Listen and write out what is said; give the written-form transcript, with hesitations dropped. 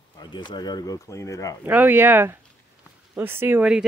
I guess I got to go clean it out. Oh, yeah. We'll see what he